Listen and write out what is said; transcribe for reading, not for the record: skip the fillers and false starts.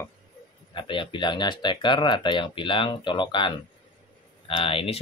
Ada yang bilangnya steker, ada yang bilang colokan. Nah, ini.